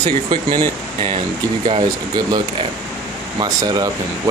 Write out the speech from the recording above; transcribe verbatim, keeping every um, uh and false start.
Take a quick minute and give you guys a good look at my setup and what.